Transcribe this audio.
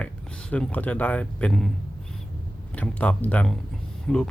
ซึ่งก็จะได้เป็น คำตอบดัง รูป